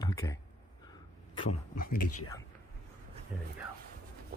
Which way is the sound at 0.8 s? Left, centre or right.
Centre.